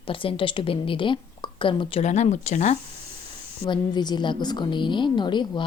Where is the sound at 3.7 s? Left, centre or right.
Centre.